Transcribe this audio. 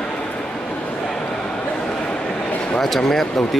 300 m đầu tiên.